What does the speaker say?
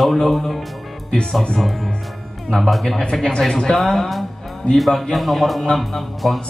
Low low di 12. Nah, bagian efek yang saya suka di bagian nomor 6.